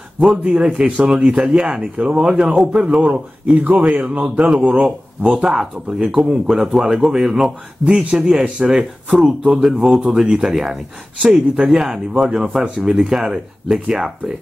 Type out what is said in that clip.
Vuol dire che sono gli italiani che lo vogliono o per loro il governo da loro votato, perché comunque l'attuale governo dice di essere frutto del voto degli italiani. Se gli italiani vogliono farsi vellicare le chiappe